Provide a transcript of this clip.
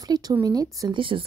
2 minutes, and this is